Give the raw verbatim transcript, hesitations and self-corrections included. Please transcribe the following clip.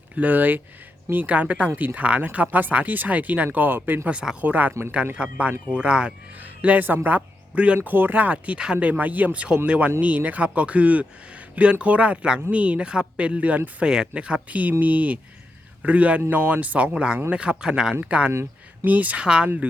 เลยมีการไปตั้งถิ่นฐานนะครับ ภาษาที่ใช้ที่นั่นก็เป็นภาษาโคราชเหมือนกันครับบ้านโคราช และสำหรับเรือนโคราชที่ท่านได้มาเยี่ยมชมในวันนี้นะครับ ก็คือ เรือนโคราชหลังนี้นะครับ เป็นเรือนแฝดนะครับที่มี เรือนนอนสองหลังนะครับ ขนานกันมีชานหรือ